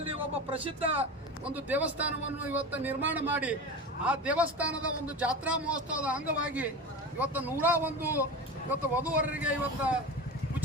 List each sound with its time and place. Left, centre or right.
0.5 s speech: centre
1.5 s a man's voice: centre